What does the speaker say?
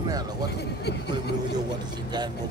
Na Yàlla watu mu ne ma ñëw watu si gars boobu.